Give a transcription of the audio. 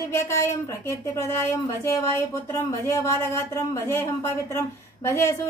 దివ్యకాయం ప్రకీర్తి ప్రదాయం భజే వాయుపుత్రం భజే బాలగాత్రం భజేహం పవిత్రం భజే.